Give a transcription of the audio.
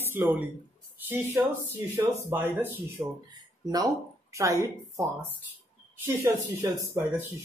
Slowly. Seashells, seashells by the seashore. Now try it fast. Seashells, seashells by the seashore.